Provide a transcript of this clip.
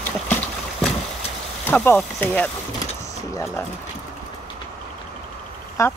Ta bort selen.